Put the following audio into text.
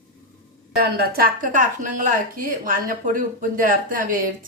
വേണ്ട, ചക്ക കഷ്ണങ്ങളാക്കി മഞ്ഞപ്പൊടി ഉപ്പും ചേർത്ത് ഞാൻ വേവിച്ച്.